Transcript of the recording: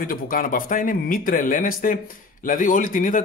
Βίντεο που κάνω από αυτά είναι μη τρελαίνεστε. Δηλαδή, όλοι την είδατε.